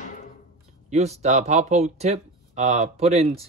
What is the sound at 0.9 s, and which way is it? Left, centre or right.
Speech, right.